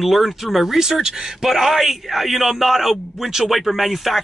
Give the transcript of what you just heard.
Learned through my research, but you know, I'm not a windshield wiper manufacturer.